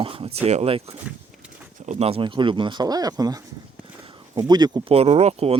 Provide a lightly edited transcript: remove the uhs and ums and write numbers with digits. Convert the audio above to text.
Оцією алейкою. Це одна з моїх улюблених алейок. Вона у будь-яку пору року вона.